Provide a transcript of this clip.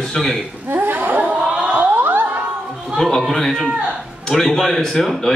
수정해야겠군. 아 그러네 좀. 원래 이 노래 노바디였어요? 너의.